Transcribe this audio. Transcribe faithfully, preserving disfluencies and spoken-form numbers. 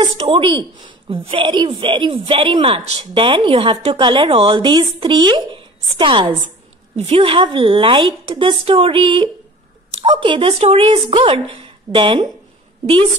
Story very, very, very much, then you have to color all these three stars. If you have liked the story, okay, the story is good, then these